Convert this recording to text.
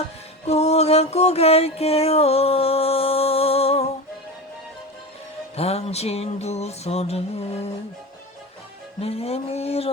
꼭 안고 갈게요. 당신 두 손을 내밀어.